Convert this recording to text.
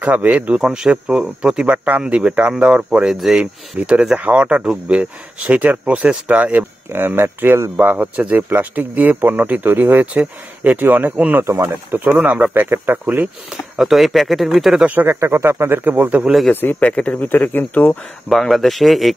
খাবে, দুখন সে প্রতিবার টান দিবে, টান দেওয়ার পরে যে ভিতরে যে হাওয়াটা ঢুকবে সেইটার প্রসেসটা ম্যাটেরিয়াল বা হচ্ছে যে প্লাস্টিক দিয়ে পণ্যটি তৈরি হয়েছে এটি অনেক উন্নত মানের। তো চলুন আমরা প্যাকেটটা খুলি। তো এই প্যাকেটের ভিতরে দর্শক একটা কথা আপনাদেরকে বলতে ভুলে গেছি, প্যাকেটের ভিতরে কিন্তু বাংলাদেশে এই